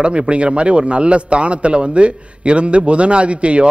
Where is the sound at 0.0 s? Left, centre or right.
Right.